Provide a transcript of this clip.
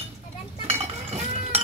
(no speech)